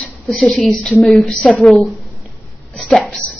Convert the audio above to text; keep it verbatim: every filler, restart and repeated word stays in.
The cities to move several steps.